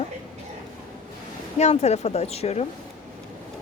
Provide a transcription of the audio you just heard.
Yan tarafa da açıyorum.